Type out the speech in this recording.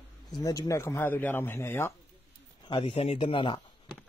زدنا جبنا لكم هذو اللي راهم هنايا، هذه ثاني درنا لها.